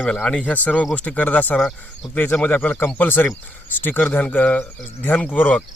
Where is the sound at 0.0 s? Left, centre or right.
Centre.